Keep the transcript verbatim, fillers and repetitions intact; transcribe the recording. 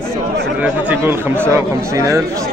الرادي تيقول خمسة وخمسين ألف.